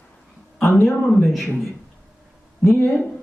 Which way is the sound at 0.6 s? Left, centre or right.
Centre.